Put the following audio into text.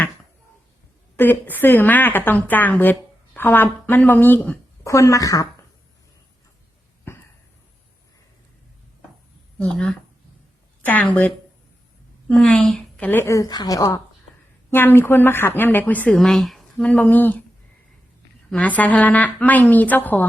ซื้อมาก็ต้องจ้างเบิด เพราะว่ามันบ่มีคนมาขับ นี่เนาะ จ้างเบิด เมื่อยก็เลยขายออก ยามมีคนมาขับ ยามใดค่อยซื้อใหม่ มันบ่มี หมาสาธารณะไม่มีเจ้าของ